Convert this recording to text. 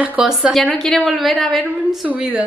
Cosas. Ya no quiere volver a verme en su vida.